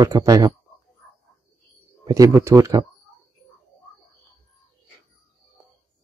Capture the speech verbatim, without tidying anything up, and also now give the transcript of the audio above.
กดเข้าไปครับ ไปที่บลูทูธครับ